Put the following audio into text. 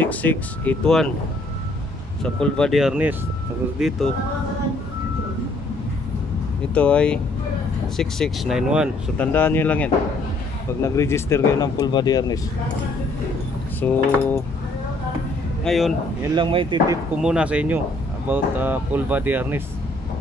6681 sa full body harness. Tapos dito, ito ay 6691. So tandaan nyo lang yan pag nag-register kayo ng full body harness. So ngayon, yan lang may titip ko muna sa inyo about full body harness.